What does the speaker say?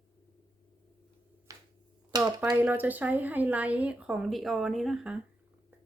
ต่อไปเราจะใช้ไฮไลท์ของ Dior นี่นะคะ